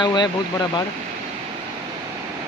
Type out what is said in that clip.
हुआ है बहुत बड़ा बाढ़।